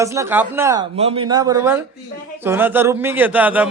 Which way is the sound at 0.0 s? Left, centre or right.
Centre.